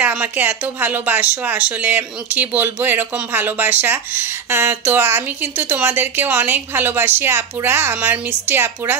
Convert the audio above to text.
আমাকে এত ভালোবাসো, আসলে কি বলবো, এরকম ভালোবাসা। তো আমি কিন্তু তোমাদেরকে অনেক ভালোবাসি আপুরা, আমার মিষ্টি আপুরা।